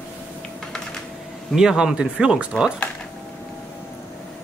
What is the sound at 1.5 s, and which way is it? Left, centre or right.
Speech, centre.